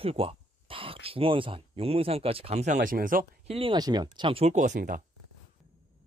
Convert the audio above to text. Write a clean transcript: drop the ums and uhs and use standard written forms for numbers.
풀과 딱 중원산, 용문산까지 감상하시면서 힐링하시면 참 좋을 것 같습니다.